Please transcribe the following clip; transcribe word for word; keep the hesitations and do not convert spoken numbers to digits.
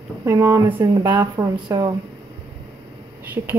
My mom is in the bathroom, so she can't.